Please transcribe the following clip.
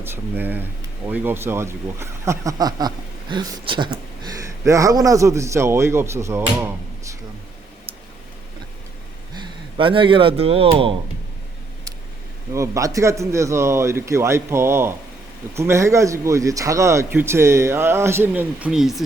참네, 어이가 없어가지고. 참, 내가 하고 나서도 진짜 어이가 없어서 참. 만약에라도 마트 같은 데서 이렇게 와이퍼 구매해가지고 이제 자가 교체 하시는 분이.